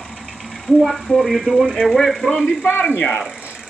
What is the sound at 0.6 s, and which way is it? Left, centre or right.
Speech, centre.